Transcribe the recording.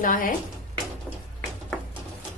है।